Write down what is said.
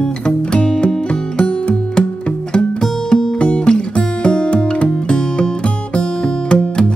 (no speech)